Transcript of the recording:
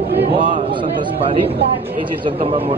म सन्तोष पारीक, यो चाहिँ जगदम्बा।